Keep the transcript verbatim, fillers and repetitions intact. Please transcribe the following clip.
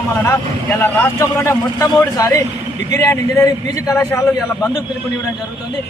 వలన ఇలా రాష్ట్రంలోనే మొట్టమొదటిసారి degree and engineering PG కళాశాలలు ఇలా బంద్ పిలుపునివ్వడం జరుగుతుంది.